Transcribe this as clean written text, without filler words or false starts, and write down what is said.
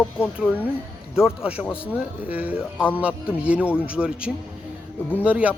Top kontrolünün 4 aşamasını anlattım yeni oyuncular için. Bunları yap.